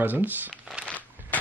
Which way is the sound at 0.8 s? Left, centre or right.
Left.